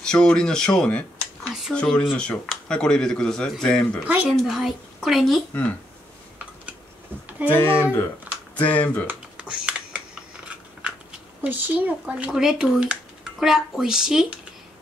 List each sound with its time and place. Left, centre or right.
0.0 s speech: centre
4.0 s speech: right
4.3 s a woman's voice: centre
7.2 s a sound: right
7.5 s speech: left
8.5 s speech: left
9.5 s computer keyboard: centre
11.4 s speech: right
12.4 s speech: centre
12.8 s a sound: centre
13.5 s speech: centre